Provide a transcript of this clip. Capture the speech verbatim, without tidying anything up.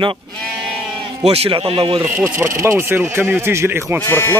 واش اللي عطى الله هو الخوت تبارك الله، ونسيروا الكاميو تيجي الاخوان تبارك الله.